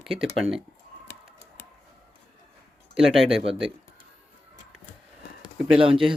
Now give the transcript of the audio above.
తిప్పండి, ఇలా టైట్ అయిపోద్ది. ఇప్పుడు ఇలా ఉంచేసి.